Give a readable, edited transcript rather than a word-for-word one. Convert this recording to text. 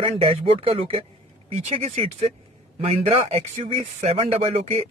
Front dashboard का look है। पीछे की सीट से महिंद्रा XUV 700 के।